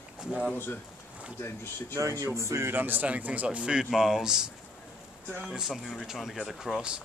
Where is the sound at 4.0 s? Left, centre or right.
Centre.